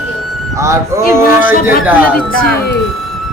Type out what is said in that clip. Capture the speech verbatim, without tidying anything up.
আর ওই যে ডাল। দিচ্ছে।